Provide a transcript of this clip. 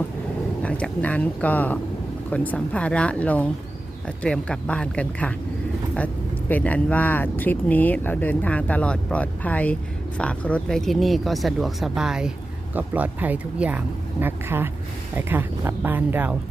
หลังจากนั้นก็ขนสัมภาระลงเตรียมกลับบ้านกันค่ะ เป็นอันว่าทริปนี้เราเดินทางตลอดปลอดภัย ฝากรถไว้ที่นี่ก็สะดวกสบาย ก็ปลอดภัยทุกอย่างนะคะ ไปค่ะ กลับบ้านเรา